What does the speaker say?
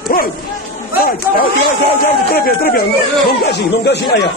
روحي. عاودي عاودي عاودي عاودي، très bien très bien، n'engagez n'engagez. ايا.